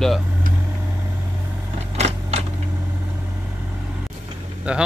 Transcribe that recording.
Up. The